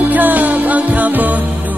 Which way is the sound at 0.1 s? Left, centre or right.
Right.